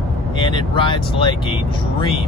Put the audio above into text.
And it rides like a dream.